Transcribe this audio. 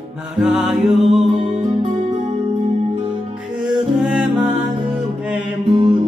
말아요. 그대 마음의 문.